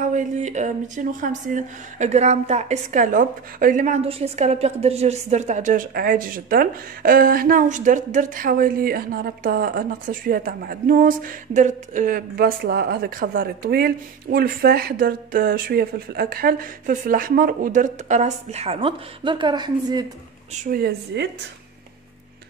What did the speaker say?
حوالي 250 غرام تاع اسكالوب. اللي ما عندوش الاسكالوب يقدر يدير صدر تاع دجاج عادي جدا. هنا واش درت؟ درت حوالي هنا ربطه ناقصه شوية تاع معدنوس، درت بصله هذاك خضاري طويل والفاح، درت شوية فلفل اكحل، فلفل أحمر، ودرت راس الحانوت. دركا راح نزيد شوية زيت.